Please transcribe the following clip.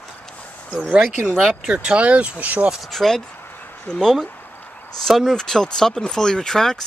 The Riken Raptor tires will show off the tread in a moment. Sunroof tilts up and fully retracts.